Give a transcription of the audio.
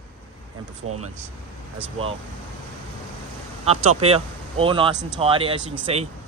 And performance as well. Up top here, all nice and tidy, as you can see.